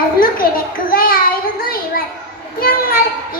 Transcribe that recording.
കിടക്കുകയായിരുന്നു ഇവൻ. ഞങ്ങൾ.